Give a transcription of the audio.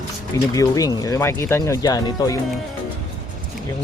Biniviewing. Yung makikita nyo dyan, ito yung